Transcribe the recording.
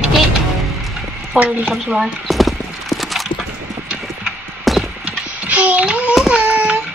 G. Får du det samme som mig.